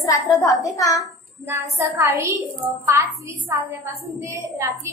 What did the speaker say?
रात्र धावते का? ना, सकाळी 5:20 वाजल्यापासून ते रात्री.